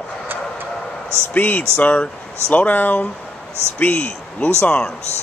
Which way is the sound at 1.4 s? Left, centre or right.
Left.